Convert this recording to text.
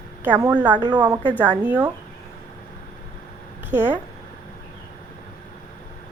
কেমন লাগলো আমাকে জানিও খেয়ে।